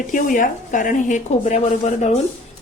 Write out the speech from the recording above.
ठेवूया, कारण हे खोबऱ्याबरोबर दळून.